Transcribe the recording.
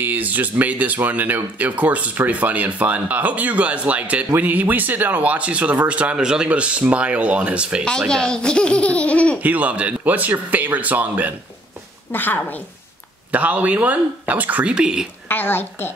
Just made this one, and it of course was pretty funny and fun. I hope you guys liked it. When we sit down and watch these for the first time, there's nothing but a smile on his face like that. He loved it. What's your favorite song been? The Halloween. The Halloween one? That was creepy. I liked it.